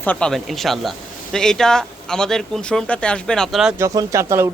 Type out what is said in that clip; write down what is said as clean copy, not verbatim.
Offer পাবেন ইনশাআল্লাহ। তো এটা আমাদের কোন শোরুমটাতে আসবেন আপনারা, যখন চারতলা।